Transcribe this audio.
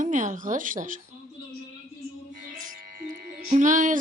Ya arkadaşlar. Buna.